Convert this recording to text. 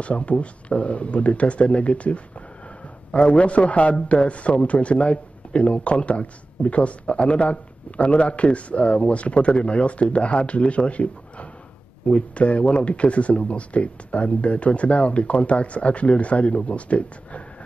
Samples, but they tested negative. We also had some 29 contacts because another case was reported in Oyo State that had relationship with one of the cases in Ogun State, and 29 of the contacts actually reside in Ogun State.